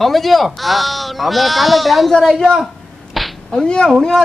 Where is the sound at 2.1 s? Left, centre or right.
Centre.